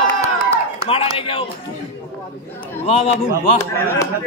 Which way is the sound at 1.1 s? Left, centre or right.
Left.